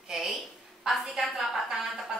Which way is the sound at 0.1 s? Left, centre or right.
Centre.